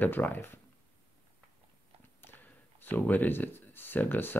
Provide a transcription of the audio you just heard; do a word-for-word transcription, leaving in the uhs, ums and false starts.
Drive. So where is it? Sega.